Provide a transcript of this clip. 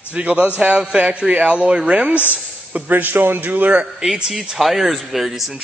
This vehicle does have factory alloy rims with Bridgestone Dueler AT tires with very decent